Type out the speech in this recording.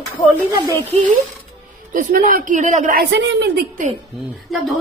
खोली ना देखी तो इसमें ना कीड़े लग रहा है, ऐसे नहीं हमें दिखते जब।